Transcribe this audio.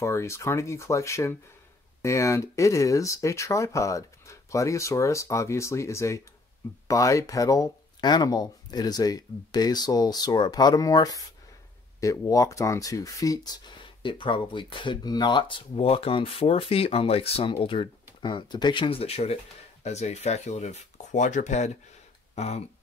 Far East Carnegie Collection, and it is a tripod. Plateosaurus obviously is a bipedal animal. It is a basal sauropodomorph. It walked on 2 feet. It probably could not walk on 4 feet, unlike some older depictions that showed it as a facultative quadruped.